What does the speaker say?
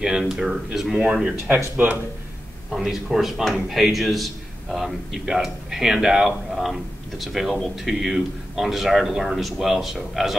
Again, there is more in your textbook on these corresponding pages. You've got a handout that's available to you on Desire2Learn as well. So as